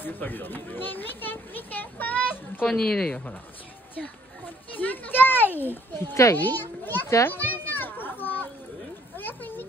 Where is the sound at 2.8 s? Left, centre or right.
Centre.